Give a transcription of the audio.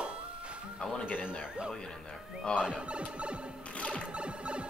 I want to get in there. How do I get in there? Oh, I know.